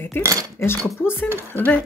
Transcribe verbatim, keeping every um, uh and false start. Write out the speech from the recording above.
E shkëpusim dhe.